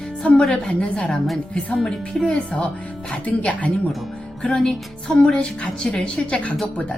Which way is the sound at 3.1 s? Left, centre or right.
Left.